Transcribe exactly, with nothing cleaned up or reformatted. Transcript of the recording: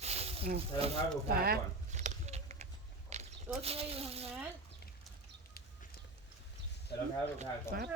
ใส่รองเท้าถูกทางก่อน รถไม่ได้อยู่ทางนั้น ใส่รองเท้าถูกทางก่อน